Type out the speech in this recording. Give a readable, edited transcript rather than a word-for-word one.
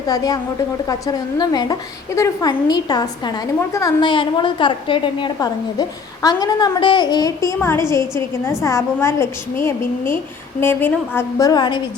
മതി, അങ്ങോട്ടും ഇങ്ങോട്ടും കച്ചറയൊന്നും വേണ്ട. ഇതൊരു ഫണ്ണി ടാസ്ക്കാണ്. അനുമോൾക്ക് നന്നായി, അനുമോൾ കറക്റ്റായിട്ട് തന്നെയാണ് പറഞ്ഞത്. അങ്ങനെ നമ്മുടെ എ ടീമാണ് ജയിച്ചിരിക്കുന്നത്. സാബുമോൻ, ലക്ഷ്മി, ബിന്നി, നെവിനും അക്ബറുമാണ്.